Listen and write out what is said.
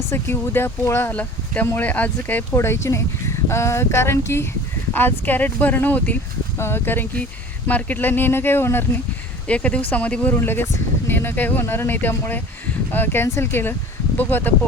असं की उद्या पोळा आला, त्यामुळे आज काही फोडायची नाही, कारण की आज कॅरेट भरणं होतील, कारण की मार्केटला नेणं काही होणार नाही, एका दिवसामध्ये भरून लगेच नेणं काही होणार नाही, त्यामुळे कॅन्सल केलं. बघू आता.